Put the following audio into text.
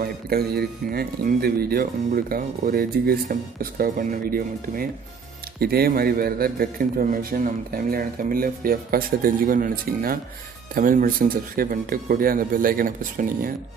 வாய்ப்புகள் இருக்குங்க. இந்த வீடியோ உங்களுக்காக ஒரு எஜுகேஷன் பர்பஸ்க்காக பண்ண வீடியோ மட்டுமே. இதே மாதிரி வேறு ஏதாவது ட்ரக் இன்ஃபர்மேஷன் நம்ம தமிழில் ஃப்ரீ ஆஃப் காஸ்ட்டில் தெரிஞ்சுக்கணும்னு நினச்சிங்கன்னா தமிழ் மெடிசன் சப்ஸ்கிரைப் பண்ணிட்டு கூடயே அந்த பெல் ஐக்கனை ப்ரெஸ் பண்ணிங்க.